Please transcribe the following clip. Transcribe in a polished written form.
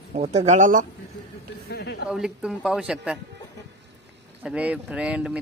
होतं गळाला. पब्लिक तुम्ही पाहू शकता, सगळे फ्रेंड.